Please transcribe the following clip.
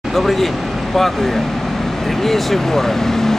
Добрый день. Падуя. Древнейший город.